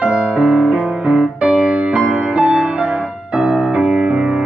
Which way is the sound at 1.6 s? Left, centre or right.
Right.